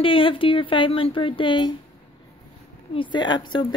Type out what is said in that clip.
Day after your 5-month birthday. You sit up so